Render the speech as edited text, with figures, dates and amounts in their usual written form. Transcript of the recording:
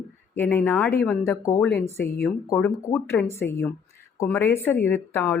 என்னை நாடி வந்த கோள் என் செய்யும், கொடும் கூற்றென் செய்யும். குமரேசர் இருத்தாலும்.